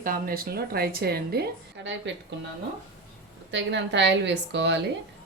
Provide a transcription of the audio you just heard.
కాంబినేషన్లో ట్రై చేయండి. కడాయి పెట్టుకున్నాను, తగినంత ఆయిల్ వేసుకోవాలి.